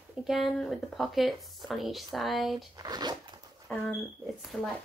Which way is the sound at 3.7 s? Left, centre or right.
Centre.